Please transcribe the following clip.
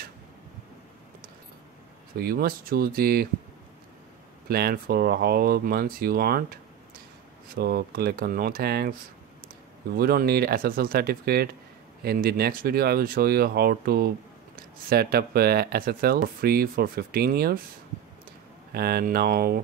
So you must choose the plan for how months you want. So click on no thanks. We don't need SSL certificate. In the next video I will show you how to set up SSL for free for 15 years. And now.